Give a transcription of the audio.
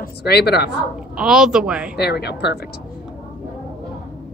Scrape it off. All the way. There we go. Perfect.